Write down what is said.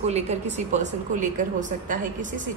को लेकर, किसी पर्सन को लेकर हो सकता है, किसी।